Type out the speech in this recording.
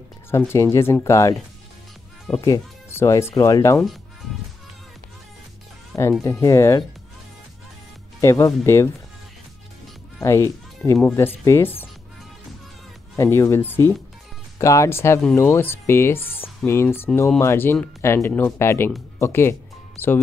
Some changes in card. Okay, so I scroll down and here above div I remove the space and you will see cards have no space, means no margin and no padding. Okay, so.